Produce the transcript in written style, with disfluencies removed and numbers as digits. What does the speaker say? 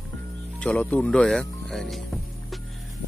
Jolotundo ya. Nah, ini.